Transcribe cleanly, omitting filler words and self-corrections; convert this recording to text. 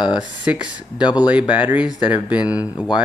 6 AA batteries that have been